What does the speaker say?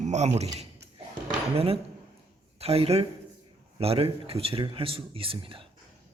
마무리 하면은 타일을 라를 교체를 할 수 있습니다.